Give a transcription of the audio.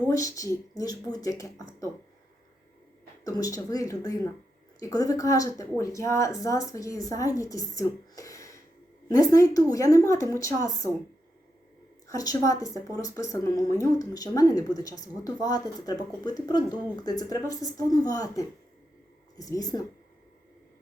Дорожчі, ніж будь-яке авто. Тому що ви людина. І коли ви кажете: "Оль, я за своєю зайнятістю не знайду, я не матиму часу харчуватися по розписаному меню, тому що в мене не буде часу готувати, це треба купити продукти, це треба все спланувати". Звісно.